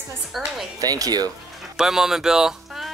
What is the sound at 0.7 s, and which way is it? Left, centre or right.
Speech, right.